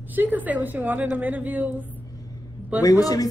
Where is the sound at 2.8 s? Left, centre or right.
Left.